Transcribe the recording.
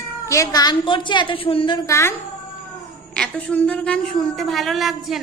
কে গান করছে? এত সুন্দর গান, এত সুন্দর গান শুনতে ভালো লাগছে।